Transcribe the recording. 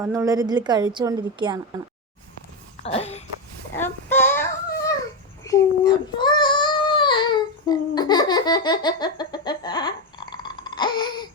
എന്നുള്ളൊരിതിൽ കഴിച്ചുകൊണ്ടിരിക്കുകയാണ്.